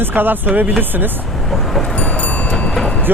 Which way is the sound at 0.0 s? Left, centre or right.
Right.